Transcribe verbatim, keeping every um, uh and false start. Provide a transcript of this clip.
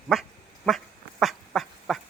มา มาไปไปไป